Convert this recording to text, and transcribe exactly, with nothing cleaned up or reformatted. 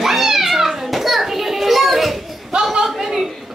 Oh, oh, Benny.